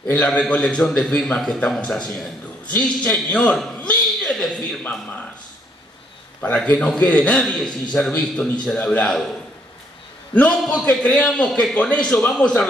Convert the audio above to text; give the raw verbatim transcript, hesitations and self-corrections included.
En la recolección de firmas que estamos haciendo. Sí, señor, miles de firmas más, para que no quede nadie sin ser visto ni ser hablado. No porque creamos que con eso vamos a